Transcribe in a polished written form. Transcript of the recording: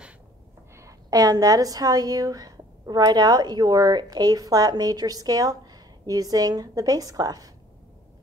And that is how you write out your A flat major scale using the bass clef.